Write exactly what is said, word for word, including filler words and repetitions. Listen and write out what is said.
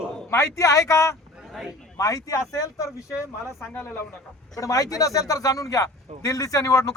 माहिती आहे का? माहिती असेल तर विषय मला सांगायला लावू नका, पण माहिती नसेल तर जाणून घ्या. दिल्लीच्या निवडणुका.